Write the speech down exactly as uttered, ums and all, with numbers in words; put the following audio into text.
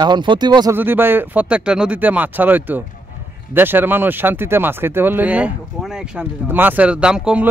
এখন প্রতি বছর যদি ভাই প্রত্যেকটা নদীতে মাছ ছাড়া হইতো, দেশের মানুষ শান্তিতে মাছ খাইতে পারলো না, অনেক শান্তি, মাছের দাম কমলো।